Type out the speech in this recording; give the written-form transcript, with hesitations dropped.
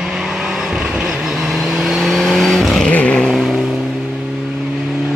(no speech)